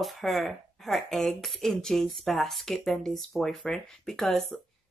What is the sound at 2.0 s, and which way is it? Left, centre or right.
Speech, centre.